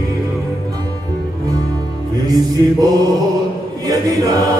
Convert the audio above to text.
Ti si bol jedina.